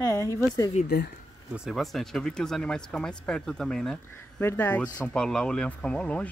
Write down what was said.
É, e você, vida? Gostei bastante. Eu vi que os animais ficam mais perto também, né? Verdade. O outro de São Paulo lá, o leão fica mó longe.